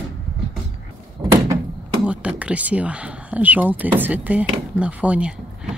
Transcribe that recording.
Вот так красиво. Желтые цветы на фоне.